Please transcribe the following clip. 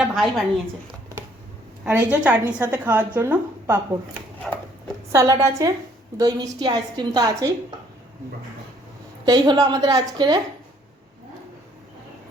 ভাই বানিয়েছে। আর এই যে চাটনির সাথে খাওয়ার জন্য পাঁপড়, স্যালাড আছে, দই মিষ্টি, আইসক্রিম তো আছেই। তো এই হলো আমাদের আজকের।